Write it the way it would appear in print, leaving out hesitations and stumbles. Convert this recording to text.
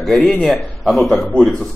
Горение, оно так борется с